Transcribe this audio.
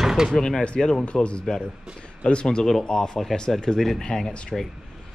It closed really nice. The other one closes better. This one's a little off, like I said, because they didn't hang it straight.